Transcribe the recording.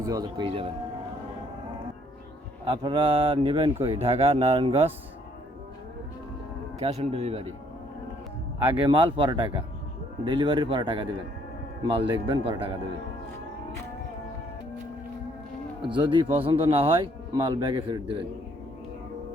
যোগাযোগ পেয়ে যাবেন। আপনারা নেবেন কই? Dhaka, Narayanganj, cash on delivery. আগে মাল পরে টাকা, ডেলিভারির পরে টাকা দেবেন, মাল দেখবেন পরে টাকা দেবেন। যদি পছন্দ না হয় মাল ব্যাগে ফেরত দেবেন।